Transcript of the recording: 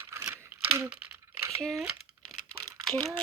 이렇게.